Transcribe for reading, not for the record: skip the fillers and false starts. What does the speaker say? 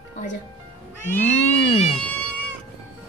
आजा।